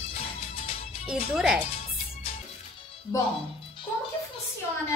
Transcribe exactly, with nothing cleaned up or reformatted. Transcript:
e durex. Bom, como que funciona